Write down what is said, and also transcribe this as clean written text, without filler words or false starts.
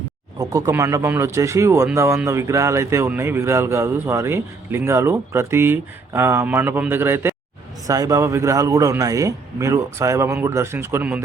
ఒక్కొక్క మండపంలో వచ్చేసి 100 100 విగ్రహాలు అయితే ఉన్నాయి. విగ్రహాలు కాదు, సారీ, లింగాలు. ప్రతి మండపం దగ్గర అయితే సాయిబాబా విగ్రహాలు కూడా ఉన్నాయి. మీరు సాయిబాబాను కూడా దర్శించుకొని ముందు.